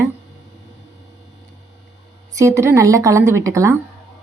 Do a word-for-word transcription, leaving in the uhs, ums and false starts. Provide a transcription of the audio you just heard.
சேர்த்துட்டு நல்லா கலந்து விட்டுக்கலாம்.